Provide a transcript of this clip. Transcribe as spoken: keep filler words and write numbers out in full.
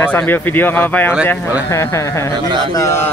Sambil video nggak apa-apa ya, Mas ya. Boleh.